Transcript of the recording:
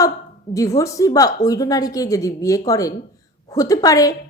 Divorcee বা widow নারীকে যদি বিয়ে করেন, হতে পারে।